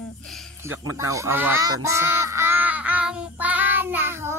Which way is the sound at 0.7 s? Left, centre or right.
Centre.